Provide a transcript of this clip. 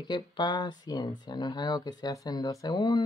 Así que paciencia, no es algo que se hace en 2 segundos.